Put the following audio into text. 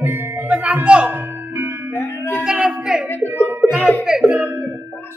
Wis rampung. Diteruske, teruske, teruske.